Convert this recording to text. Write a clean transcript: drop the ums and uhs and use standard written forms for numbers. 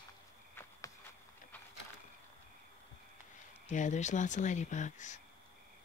Yeah, there's lots of ladybugs.